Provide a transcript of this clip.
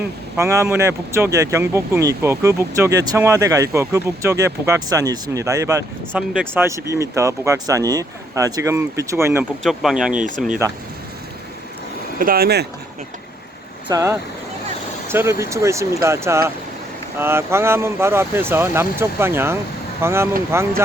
광화문의 북쪽에 경복궁이 있고 그 북쪽에 청와대가 있고 그 북쪽에 북악산이 있습니다. 해발 342m 북악산이 지금 비추고 있는 북쪽 방향에 있습니다. 그 다음에 자, 저를 비추고 있습니다. 자, 광화문 바로 앞에서 남쪽 방향 광화문 광장.